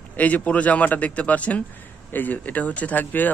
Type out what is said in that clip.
এই যে পুরো জামাটা দেখতে পাচ্ছেন, এই যে এটা হচ্ছে থাকবে।